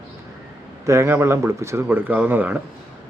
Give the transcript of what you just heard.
തേങ്ങാവെള്ളം പുളിപ്പിച്ചതും കൊടുക്കാവുന്നതാണ്.